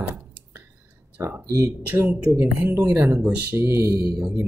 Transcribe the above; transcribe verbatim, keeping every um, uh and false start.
자, 이 최종적인 행동이라는 것이 여기.